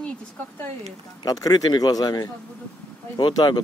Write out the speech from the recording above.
Как-то это. Открытыми глазами. Вот так вот.